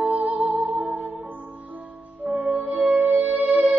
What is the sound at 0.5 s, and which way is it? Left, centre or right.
Music, right.